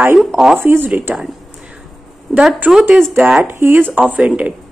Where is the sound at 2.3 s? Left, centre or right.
Centre.